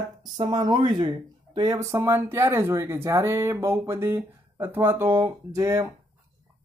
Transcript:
સમાન હોવી જોઈએ. તો એ સમાન ત્યારે જ હોય કે જ્યારે એ બહુપદી અથવા તો જે